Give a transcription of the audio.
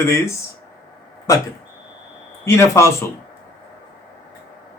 Bakın. Yine fa sol.